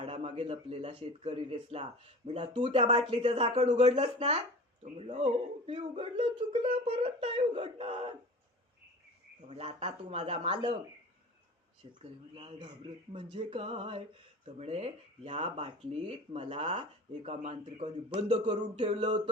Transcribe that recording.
झाडामागे लपलेला शेतकरी दिसला. म्हणला, तू त्या बाटलीचं झाकण उघडलंस ना? तो म्हणला, हो मी उघडलं, चुकलं, परत नाही उघडणार. तो म्हणला, आता तू माझा मालक. शेतकरी म्हणला घाबरत, म्हणजे काय? तर म्हणे, या बाटलीत मला एका मांत्रिकाने बंद करून ठेवलं होतं.